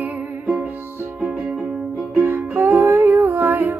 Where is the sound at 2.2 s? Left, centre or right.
Right.